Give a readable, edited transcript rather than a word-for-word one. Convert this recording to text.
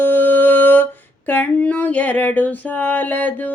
ಕಣ್ಣು ಎರಡು ಸಾಲದು.